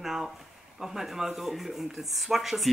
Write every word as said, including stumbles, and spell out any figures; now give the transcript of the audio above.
Genau. Braucht man immer so, um, um das Swatches.